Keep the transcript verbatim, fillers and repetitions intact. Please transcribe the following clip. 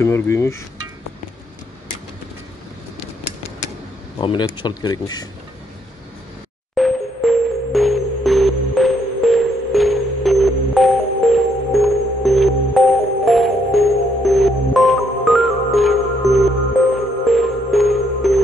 Tümör büyümüş. Ameliyat şart gerekmiş.